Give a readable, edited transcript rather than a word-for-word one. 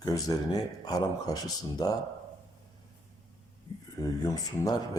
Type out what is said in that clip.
Gözlerini haram karşısında yumsunlar.